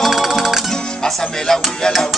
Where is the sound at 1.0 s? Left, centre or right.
Centre.